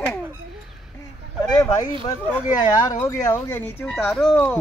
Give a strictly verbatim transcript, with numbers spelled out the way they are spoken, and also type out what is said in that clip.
अरे भाई बस हो गया यार, हो गया हो गया, नीचे उतारो।